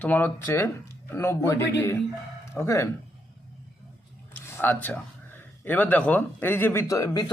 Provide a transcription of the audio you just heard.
তোমার হচ্ছে 90 ডিগ্রি। ওকে, আচ্ছা, এবার দেখো, এই যে বৃত্ত।